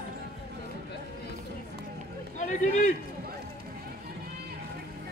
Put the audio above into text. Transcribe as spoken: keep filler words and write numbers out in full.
Allez, Guigui.